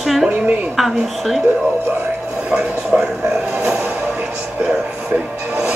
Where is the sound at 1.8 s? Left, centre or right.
Right.